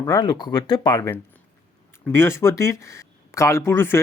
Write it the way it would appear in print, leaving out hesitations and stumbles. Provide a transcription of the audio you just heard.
আপনারা লক্ষ্য করতে পারবেন। বৃহস্পতির কালপুরুষের।